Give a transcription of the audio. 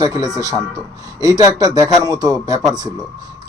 খেলেছে শান্ত। এইটা একটা দেখার মতো ব্যাপার ছিল।